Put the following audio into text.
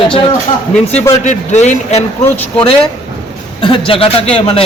মিউনিসিপ্যালিটির drain encroach করে জায়গাটাকে মানে।